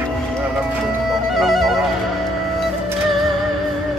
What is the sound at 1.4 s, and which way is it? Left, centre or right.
Music, centre.